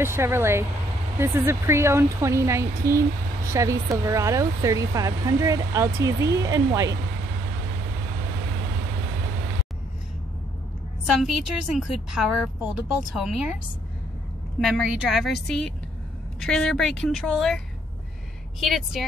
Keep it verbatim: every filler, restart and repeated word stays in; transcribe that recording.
Chevrolet. This is a pre-owned twenty nineteen Chevy Silverado thirty-five hundred L T Z in white. Some features include power foldable tow mirrors, memory driver's seat, trailer brake controller, heated steering.